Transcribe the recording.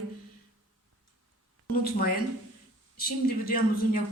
unutmayın. Şimdi videomuzun